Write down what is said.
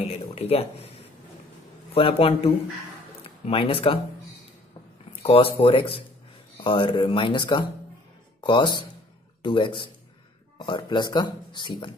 ले लो, ठीक है। 1/2 माइनस का cos 4x और माइनस का cos 2x और प्लस का c1।